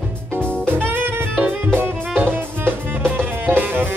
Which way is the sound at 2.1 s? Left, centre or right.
Right.